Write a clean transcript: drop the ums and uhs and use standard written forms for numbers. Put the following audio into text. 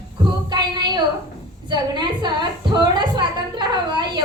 खूप काही नाही हो, जगण्याचं थोडं स्वातंत्र्य हवं.